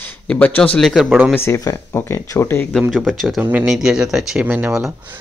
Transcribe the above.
ये बच्चों से लेकर बड़ों में सेफ़ है। ओके, छोटे एकदम जो बच्चे होते हैं उनमें नहीं दिया जाता है 6 महीने वाला।